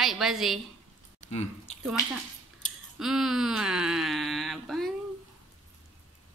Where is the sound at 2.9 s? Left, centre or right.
Centre.